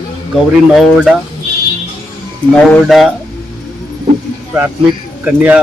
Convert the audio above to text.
ગૌરી નવઓરડા પ્રાથમિક કન્યા.